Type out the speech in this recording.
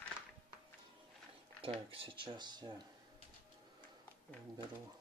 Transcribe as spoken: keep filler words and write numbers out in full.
Так, сейчас я уберу.